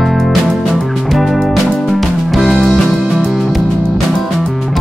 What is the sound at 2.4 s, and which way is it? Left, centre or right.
Music, centre.